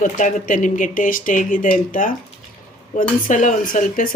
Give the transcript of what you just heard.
ಗೊತ್ತಾಗುತ್ತೆ ನಿಮಗೆ ಟೇಸ್ಟ್ ಹೇಗಿದೆ ಅಂತ. ಒಂದು ಸಲ ಒಂದು ಸ್ವಲ್ಪ.